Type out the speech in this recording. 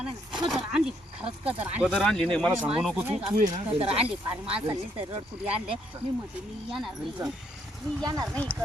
नाही, कदर आणली, खरंच कदर आणली. कदर आणली नाही, मला सांगू नको तू. तू ये ना घरी चाल. कदर आणली फार माणसाने नुसतं रडकुडी आणले. मी म्हणते मी येणार नाही, मी येणार नाही.